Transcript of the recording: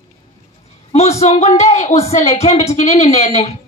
Mũsũngũ ndeĩ ũseleke, mbĩtĩkĩlye nĩneene.